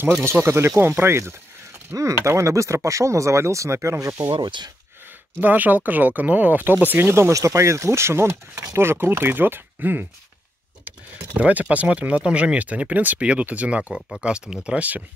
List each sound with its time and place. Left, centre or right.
0.2 s speech: right
2.0 s speech: right
5.4 s speech: right
7.2 s speech: right
10.9 s speech: right